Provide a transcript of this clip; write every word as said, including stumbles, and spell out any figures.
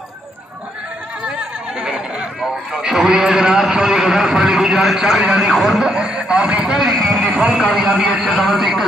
शुक्रिया जनाब चौधरी गज़नफर अली गुजर चक जानी खुर्द, आपकी पहली टीम की फुल कामयाबी अच्छे।